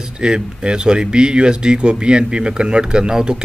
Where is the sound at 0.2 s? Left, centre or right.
Right.